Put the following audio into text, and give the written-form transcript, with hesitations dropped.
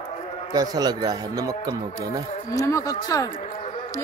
कैसा लग रहा है? नमक कम हो गया ना? नमक अच्छा है।